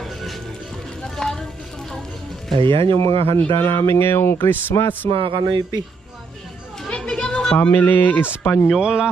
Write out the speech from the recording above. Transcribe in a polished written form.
Ayan yung mga handa namin ngayong Christmas, mga kanoypi. Family Espanyola.